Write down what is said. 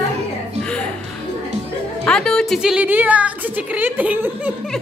Aduh, Cici Lydia, Cici Keriting.